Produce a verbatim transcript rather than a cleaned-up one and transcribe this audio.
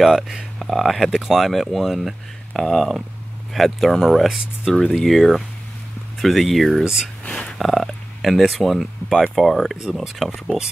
Got, uh, I had the Klymit one, um, had Thermarest through the year, through the years, uh, and this one by far is the most comfortable.